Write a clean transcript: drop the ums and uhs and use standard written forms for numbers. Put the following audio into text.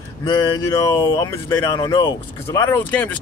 Man, you know, I'm gonna just lay down on those. Because a lot of those games are